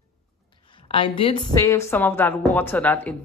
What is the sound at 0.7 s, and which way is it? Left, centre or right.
Speech, centre.